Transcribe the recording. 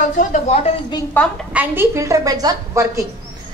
Also the water is being pumped and the filter beds are working.